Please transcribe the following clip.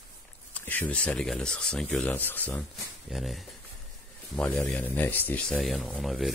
İşiniz səliqəli çıxsın, gözəl çıxsın. Yəni malyar yəni nə istəyirsə, yəni ona verir.